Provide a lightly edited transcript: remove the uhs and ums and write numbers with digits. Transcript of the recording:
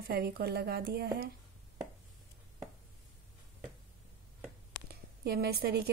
फेविकॉल लगा दिया है। ये मैं इस तरीके।